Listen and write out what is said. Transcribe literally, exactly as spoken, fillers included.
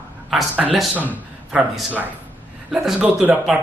As a lesson from his life. Let us go to the part.